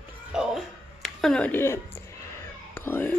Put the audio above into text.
So I know I did it, but.